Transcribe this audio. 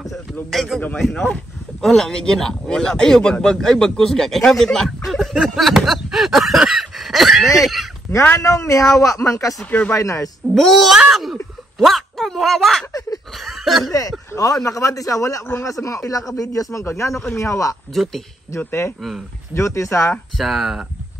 Sa lugar sa gamay, no? Wala mi gina. Wala. Ayo bagbag ay bagkus ka kay hapit na. Next, nganong nihawa man ka Secure Biners? Buang! Wa ko muhawa. Hindi. Oh, nakabante siya. Wala mo nga sa mga pila ka videos man gud. Ngano kang nihawa? Duty. Duty? Duty sa Sa.